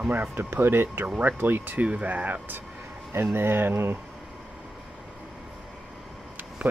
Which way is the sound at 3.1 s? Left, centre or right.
Right.